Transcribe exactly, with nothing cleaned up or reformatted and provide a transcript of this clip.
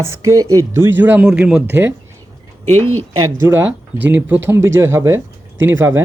আজকে এই দুই জোড়া মুরগির মধ্যে এই এক জোড়া যিনি প্রথম বিজয় হবে তিনি পাবেন।